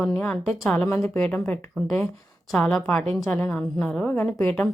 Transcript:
అంటే చాలామంది పీఠం పెట్టుకుంటే చాలా పాటించాలని అంటున్నారు. కానీ పీఠం.